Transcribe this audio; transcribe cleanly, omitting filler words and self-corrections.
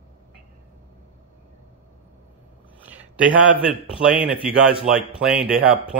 They have it plain if you guys like plain. They have plain.